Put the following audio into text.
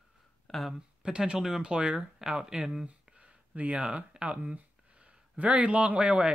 Potential new employer out in very long way away.